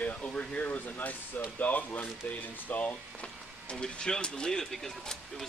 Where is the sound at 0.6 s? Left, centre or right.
Left; by 5.5 s centre.